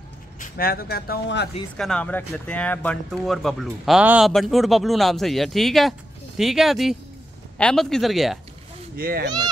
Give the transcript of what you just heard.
मैं तो कहता हूँ हाथी इसका नाम रख लेते हैं बंटू और बबलू। हाँ, बंटू और बबलू नाम सही है। ठीक है, ठीक है। हाथी अहमद किधर गया? ये अहमद।